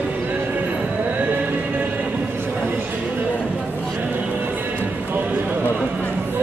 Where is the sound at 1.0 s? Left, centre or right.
Right.